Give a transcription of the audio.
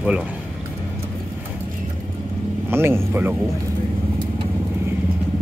Bolo. Mening boloku.